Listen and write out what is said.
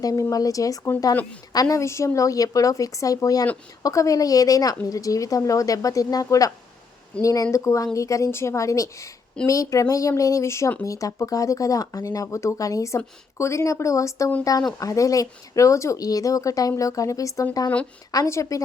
మిమ్మల్ని చేసుకుంటాను అన్న విషయంలో ఎప్పుడో ఫిక్స్ అయిపోయాను. ఒకవేళ ఏదైనా మీరు జీవితంలో దెబ్బతిన్నా కూడా నేనెందుకు అంగీకరించేవాడిని? మీ ప్రమేయం లేని విషయం మీ తప్పు కాదు కదా అని నవ్వుతూ కనీసం కుదిరినప్పుడు వస్తూ ఉంటాను, అదేలే రోజు ఏదో ఒక టైంలో కనిపిస్తుంటాను అని చెప్పి.